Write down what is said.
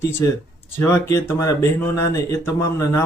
છે, જેવા કે તમારા બહેનોના ને એ તમામના નામ.